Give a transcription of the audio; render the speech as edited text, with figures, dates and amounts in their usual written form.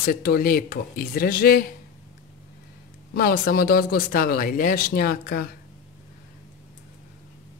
Se to lijepo izreže. Malo sam odozgo stavila i lješnjaka.